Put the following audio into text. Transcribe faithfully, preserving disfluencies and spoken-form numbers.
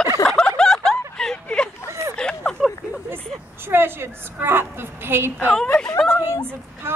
This treasured scrap of paper Oh my contains a